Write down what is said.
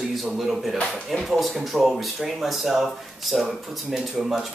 Use a little bit of impulse control, restrain myself, so it puts them into a much